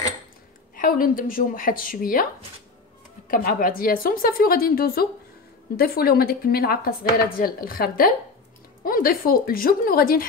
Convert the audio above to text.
حاولوا ندمجوهم واحد شوية هكا مع بعضياتهم. صافي وغادي ندوزو نضيفوا لهم هذيك الملعقه صغيرة ديال الخردل ونضيفوا الجبن، وغادي.